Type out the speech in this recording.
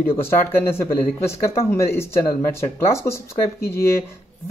Video को start करने से पहले रिक्वेस्ट करता हूं मेरे इस channel MedSet class को सब्सक्राइब कीजिए।